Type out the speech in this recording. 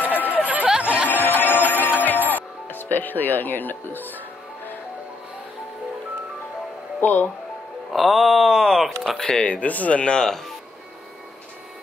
Especially on your nose. Whoa. Oh, okay, this is enough.